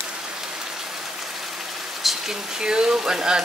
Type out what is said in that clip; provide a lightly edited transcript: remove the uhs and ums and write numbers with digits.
Chicken cube and add.